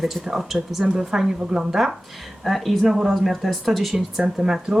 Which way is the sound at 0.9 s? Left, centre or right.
Centre.